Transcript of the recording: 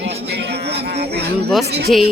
Ang Boss J.